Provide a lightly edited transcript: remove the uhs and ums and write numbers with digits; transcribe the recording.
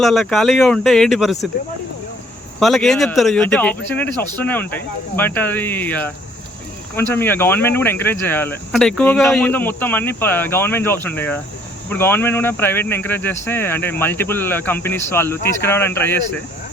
అలా ఖాళీగా ఉంటే ఏంటి పరిస్థితి? వాళ్ళకి ఏం చెప్తారు అంటే యూత్కి? ఆపర్చునిటీస్ వస్తూనే ఉంటాయి, బట్ అది కొంచెం ఇక గవర్నమెంట్ కూడా ఎంకరేజ్ చేయాలి. అంటే ఎక్కువగా ఇంతకుముందు మొత్తం అన్ని గవర్నమెంట్ జాబ్స్ ఉంటాయి కదా. ఇప్పుడు గవర్నమెంట్ కూడా ప్రైవేట్ని ఎంకరేజ్ చేస్తే, అంటే మల్టిపుల్ కంపెనీస్ వాళ్ళు తీసుకురావడానికి ట్రై చేస్తే.